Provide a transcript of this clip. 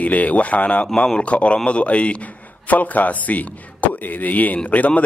Waxaana maamulka Oromadu ay falkaasi ku eedeeyeen ciidamada.